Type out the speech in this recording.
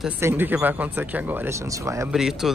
Acontecendo o que vai acontecer aqui agora. A gente vai abrir tudo.